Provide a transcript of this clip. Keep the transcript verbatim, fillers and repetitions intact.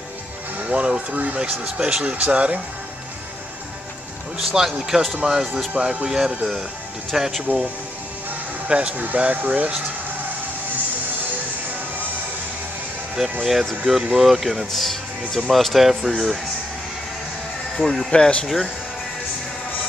The one oh three makes it especially exciting. We've slightly customized this bike. We added a detachable passenger backrest. Definitely adds a good look, and it's it's a must-have for your for your passenger.